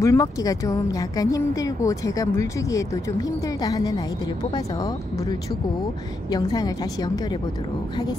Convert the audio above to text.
물 먹기가 좀 약간 힘들고 제가 물 주기에도 좀 힘들다 하는 아이들을 뽑아서 물을 주고 영상을 다시 연결해 보도록 하겠습니다.